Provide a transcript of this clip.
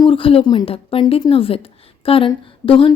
मूर्ख लोक म्हणतात, पंडित नव्हेत. कारण दोहन.